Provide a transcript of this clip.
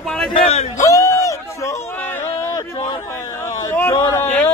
પાડે છે.